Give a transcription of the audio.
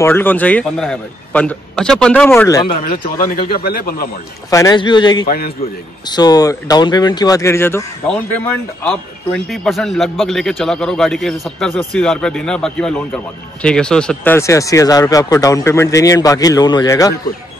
Model कौन सा है ये? 15 है भाई। 15, अच्छा 15 मॉडल है। 15 में से 14 निकल गया पहले, 15 मॉडल। फाइनेंस भी हो जाएगी? फाइनेंस भी हो जाएगी। So down payment की बात करी जाए तो? डाउन पेमेंट आप 20% लगभग लेके चला करो गाड़ी के, 70 से 80 हजार रुपया देना, बाकी मैं लोन करवा दूंगा। ठीक है, सो 70 से 80 हजार रुपये आपको डाउन पेमेंट देनी है एंड बाकी लोन हो जाएगा। बिल्कुल।